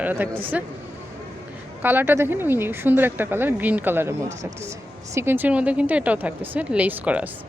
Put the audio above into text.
থাকতেছে। কালারটা দেখেন, সুন্দর একটা কালার, গ্রিন কালারের মধ্যে থাকতেছে। সিকোয়েন্সের মধ্যে কিন্তু এটাও থাকতেছে, লেস করা আছে।